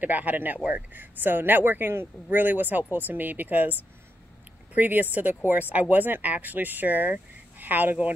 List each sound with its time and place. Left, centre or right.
0.0 s speech: right
4.7 s speech: right